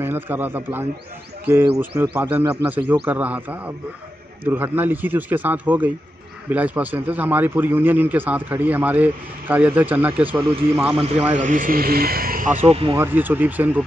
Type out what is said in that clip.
मेहनत कर रहा था प्लांट के उसमें उत्पादन में अपना सहयोग कर रहा था। अब दुर्घटना लिखी थी उसके साथ हो गई। भिलाई इस्पात संयंत्र से हमारी पूरी यूनियन इनके साथ खड़ी है। हमारे कार्याध्यक्ष चन्ना केशवलू जी, महामंत्री हमारे रवि सिंह जी, अशोक मोहर जी, सुदीप सेन।